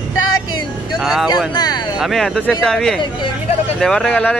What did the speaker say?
Saquen, yo no decía nada. Amiga, entonces está bien. Le va a regalar.